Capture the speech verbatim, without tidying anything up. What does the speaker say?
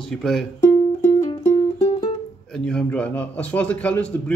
You play and you're home dry. Now, as far as the colors, the blue.